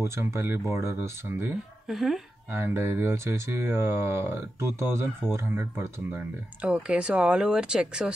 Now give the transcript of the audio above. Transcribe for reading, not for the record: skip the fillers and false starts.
Pochampally border వస్తుంది. And ఇది వచ్చేసి 2400 పడుతుందండి. Okay, so all over checks.